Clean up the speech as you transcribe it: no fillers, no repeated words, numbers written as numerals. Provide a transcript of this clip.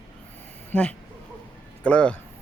นี่เกลอ